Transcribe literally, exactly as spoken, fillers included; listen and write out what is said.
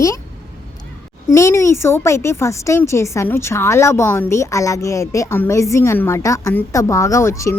నేను ఈ సోప్ అయితే ఫస్ట్ టైం చేశాను, చాలా బాగుంది. అలాగే అయితే అమేజింగ్ అనమాట, అంత బాగా వచ్చింది.